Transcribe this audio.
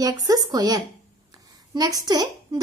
X square. Next இந்த